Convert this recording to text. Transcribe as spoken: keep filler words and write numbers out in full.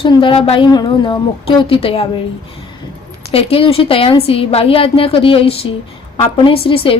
सुंदराबाई म्हणून मुख्य होती तयावेळी. एके दिवशी तयांसी बाई आज्ञा करी ऐशी, आपणे श्री.